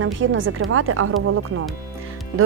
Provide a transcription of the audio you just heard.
Необхідно закривати агроволокном. До